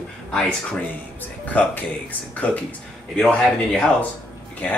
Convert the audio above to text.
Ice creams and cupcakes and cookies. If you don't have it in your house, you can't have